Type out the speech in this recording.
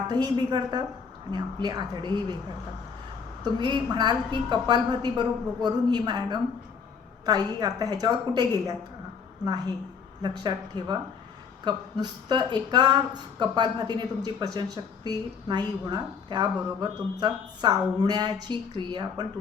दातही बिघडतात आणि आपले आतडेही बिघडतात. तुम्ही म्हणाल की कपालभाती बरोबर वरून ही मॅडम ताई आता ह्याच्यावर कुठे गेल्यात? नाही, लक्षात ठेवा, नुसतं एका कपालभातीने तुमची पचनशक्ती नाही होणार, त्याबरोबर तुमचा चावण्याची क्रिया पण.